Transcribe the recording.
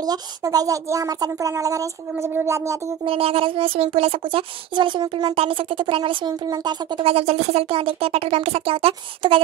है। तो गाइस ये हमारे साथ में पुराना वाला घर है, इसको मुझे बिल्कुल याद नहीं आती क्योंकि मेरा नया घर है, उसमें स्विमिंग पूल है, सब कुछ है। इस वाले स्विमिंग पूल में हम तैर नहीं सकते थे, पुराने वाले स्विमिंग पूल में हम तैर सकते हैं। तो गाइस अब जल्दी से चलते हैं और देखते हैं पेट्रोल पंप के साथ क्या होता है। तो गाइस।